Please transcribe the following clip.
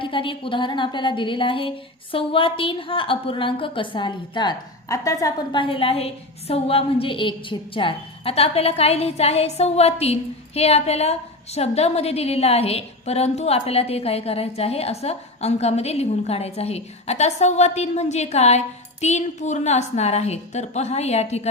ठिकाणी एक उदाहरण आपल्याला दिलेलं आहे. 3.25 हा अपूर्णांक कसा लिहितात? आताच आपण पाहिलेलं आहे, सव्वा म्हणजे 1/4. आता आपल्याला काय लिहायचं आहे? 3.25 हे आपल्याला शब्दामध्ये दिलेलं आहे, परंतु आपल्याला ते काय करायचं आहे? असं अंकामध्ये लिहून काढायचं आहे. आता 3.25 म्हणजे काय? 3 पूर्ण असणार आहे. तर पहा या ठिकाणी.